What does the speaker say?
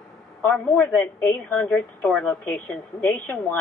Our more than 800 store locations nationwide.